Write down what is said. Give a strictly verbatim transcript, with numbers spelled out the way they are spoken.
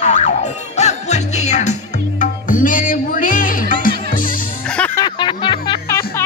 मेरी बुढी।